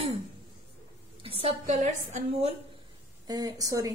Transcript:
सब कलर्स अनमोल, सॉरी।